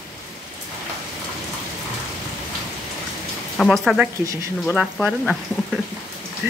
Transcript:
Vou mostrar daqui, gente, não vou lá fora, não.